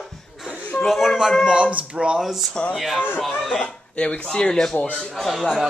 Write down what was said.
You want one of my mom's bras, huh? Yeah, probably. Yeah, we can see your nipples. Cover that up.